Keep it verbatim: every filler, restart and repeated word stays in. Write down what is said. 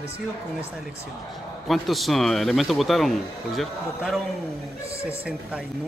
Con esta elección. ¿Cuántos uh, elementos votaron, oficial? Votaron sesenta y nueve.